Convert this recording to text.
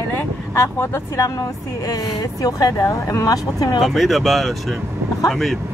האלה. אנחנו עוד לא צילמנו סיור חדר, הם ממש רוצים לראות. תמיד הבעל אשם. נכון. תמיד.